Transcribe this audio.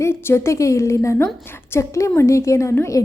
ಜೊತೆಗೆ ಇಲ್ಲಿ ನಾನು ಚಕ್ಲಿ ಮಣಿಗೆ ನಾನು.